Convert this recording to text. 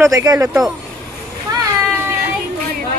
Luto, ikaw luto. Hi!